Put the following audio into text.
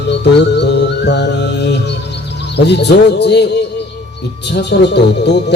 तो तो प्राणी. म्हणजे जो जे इच्छा करतो तो.